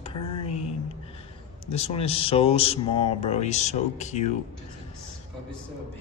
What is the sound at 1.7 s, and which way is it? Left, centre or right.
Speech, centre.